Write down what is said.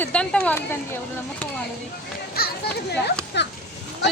సిద్ధాంతం వాళ్ళదండి, ఎవరు నమ్మకం వాళ్ళది.